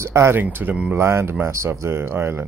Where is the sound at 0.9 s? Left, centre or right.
Right.